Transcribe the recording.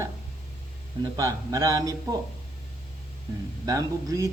Ano pa? Marami po. Bamboo Bridge.